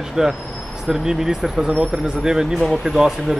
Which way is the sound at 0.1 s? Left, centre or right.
Centre.